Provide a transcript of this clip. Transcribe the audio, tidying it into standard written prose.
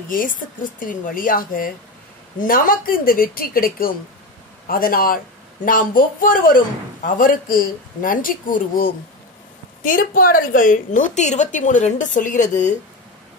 இயேசு கிறிஸ்துவின் வழியாக நமக்கு இந்த வெற்றி கிடைக்கும். அதனால் நாம் ஒவ்வொருவரும் அவருக்கு நன்றி கூறுவோம். திருப்பாடல்கள் 123:2 சொல்கிறது.